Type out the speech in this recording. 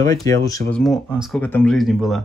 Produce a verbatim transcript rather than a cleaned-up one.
Давайте я лучше возьму, а сколько там жизни было.